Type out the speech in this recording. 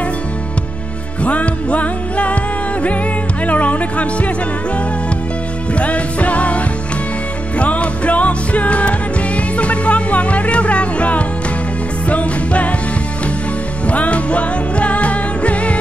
ความหวังและเรียให้เราร้องด้วยความเชื่อใช่ไหม พระเจ้า ครอบครองชื่อนี้ทรงเป็นความหวังและเรี่ยวแรงของเรา ทรงเป็น ความหวังและเรี่